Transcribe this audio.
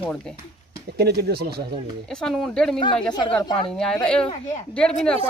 छोड़दे। एह् किन्ने चिर दी समस्या ऐ तुहानू? एह् सानूं हून 1.5 म्हीना होई गेआ, साढ़े घर पानी निं आए दा। एह् 1.5 म्हीने दा।